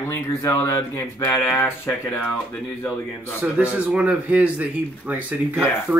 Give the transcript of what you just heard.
Link or Zelda, the game's badass. Check it out. The new Zelda game's off the hook. So this is one of his that he, like I said, he got